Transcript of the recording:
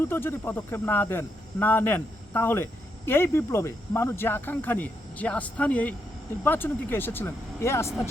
দ্রুত যদি পদক্ষেপ না নেন, তাহলে এই বিপ্লবে মানুষ যে আকাঙ্ক্ষা নিয়ে, যে আস্থা নিয়ে এই নির্বাচনের দিকে এসেছিলেন, এই আস্থা।